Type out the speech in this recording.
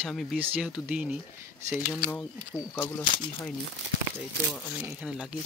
আমি বিষ যেহেতু দিইনি সেই জন্য পোকাগুলো হয়নি, তাই তো আমি এখানে লাগিয়েছি।